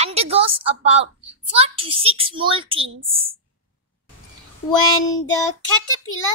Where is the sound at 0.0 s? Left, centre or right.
Centre.